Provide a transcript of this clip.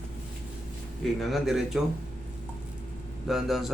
Okay, nga nga, diretso. Dahan-dahan sa.